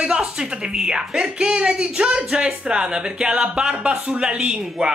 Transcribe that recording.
Gossip, state via! Perché Lady Giorgia è strana? Perché ha la barba sulla lingua.